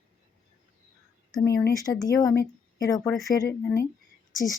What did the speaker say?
তো মেয়োনিজটা দিয়েও আমি এর ওপরে ফের মানে চিজ।